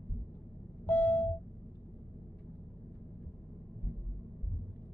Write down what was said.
(no speech)